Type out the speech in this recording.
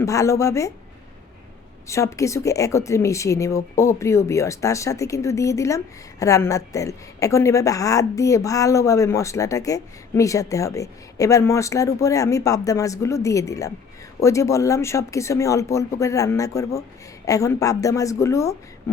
ভালোভাবে সব কিছুকে একত্রে মিশিয়ে নেব। ও প্রিয় ভিউয়ার্স, তার সাথে কিন্তু দিয়ে দিলাম রান্নার তেল। এখন এভাবে হাত দিয়ে ভালোভাবে মশলাটাকে মিশাতে হবে। এবার মশলার উপরে আমি পাবদা মাছগুলো দিয়ে দিলাম। ওই যে বললাম সব কিছু আমি অল্প অল্প করে রান্না করব। এখন পাবদা মাছগুলো।